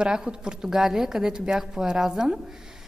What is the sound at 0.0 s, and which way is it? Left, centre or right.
A woman's voice, right.